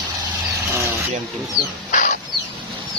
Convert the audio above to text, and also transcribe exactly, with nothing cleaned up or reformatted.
Ah, Yan po.